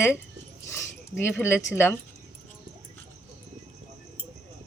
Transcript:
দিয়ে ফেলেছিলাম।